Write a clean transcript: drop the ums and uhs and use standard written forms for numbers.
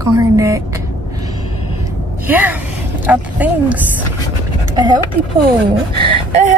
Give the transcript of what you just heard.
On her neck. Yeah, all the things. A healthy poo. A